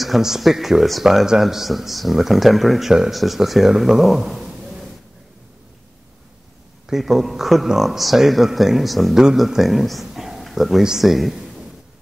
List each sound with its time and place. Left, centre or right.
0.0 s speech: centre
4.6 s a sound: centre
6.9 s speech: centre